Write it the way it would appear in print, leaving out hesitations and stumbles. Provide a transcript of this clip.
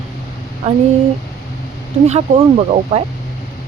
आणि तुम्ही हा करून बघा उपाय.